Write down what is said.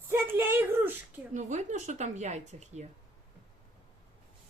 Це для игрушки. Ну, видно, що там в яйцях є.